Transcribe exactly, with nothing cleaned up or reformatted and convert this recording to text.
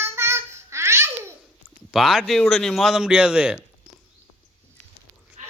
பாட்டி கூட நீ மோத முடியாது.